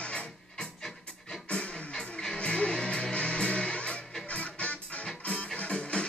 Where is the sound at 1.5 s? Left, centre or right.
Left.